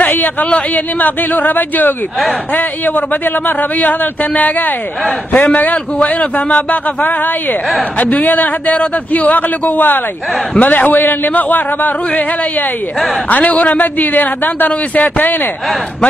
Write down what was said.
Iyo qallooc iyo nima qiilu raba joogin, hee iyo warbadi lama rabiyo hadal tanaagaahe. Reer magaalku waa inuu fahmaa baaqa farahaaye. Adduunyadan haddeeroo dadkii uu aqligu waalay, madaxweynenimo waa rabaa ruuxii helayaaye. Aniguna ma diideen haddaan danu iseetayne. Ma.